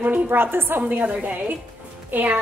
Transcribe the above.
When he brought this home the other day, and